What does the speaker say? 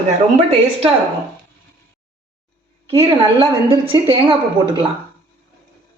ரொம்ப டேஸ்ட்டாக இருக்கும். கீரை நல்லா வெந்துருச்சு. தேங்காய் பூ போட்டுக்கலாம்.